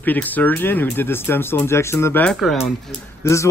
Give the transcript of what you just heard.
Orthopedic surgeon who did the stem cell injection in the background. This is